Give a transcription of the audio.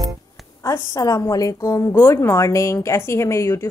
अस्सलामुअलैकुम, good morning. कैसी है मेरी यूट्यूब?